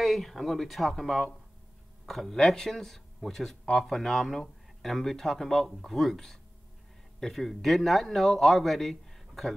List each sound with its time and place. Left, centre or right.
0.0 s speech: centre